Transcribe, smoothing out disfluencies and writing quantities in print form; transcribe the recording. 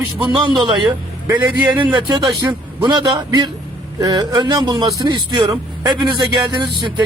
Bundan dolayı belediyenin ve TEDAŞ'ın buna da bir önlem bulmasını istiyorum. Hepinize geldiğiniz için.